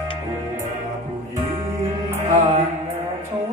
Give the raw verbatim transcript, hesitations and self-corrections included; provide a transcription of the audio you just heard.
โอ้ว่าผู้หญิง ที่งามโฉ